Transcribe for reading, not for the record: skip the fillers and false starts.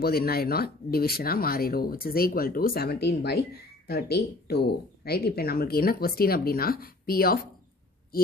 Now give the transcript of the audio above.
போது என்ன ஆயிடும்? டிவிஷனாக மாறிடும், which is equal to 17 by 32, right? இப்போ நம்மளுக்கு என்ன கொஸ்டின் அப்படின்னா, பி ஆஃப்